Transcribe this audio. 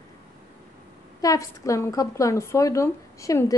Yer fıstıklarımın kabuklarını soydum. Şimdi